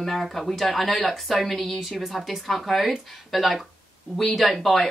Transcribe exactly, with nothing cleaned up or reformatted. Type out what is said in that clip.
America. We don't, I know like so many YouTubers have discount codes, but like we don't buy it.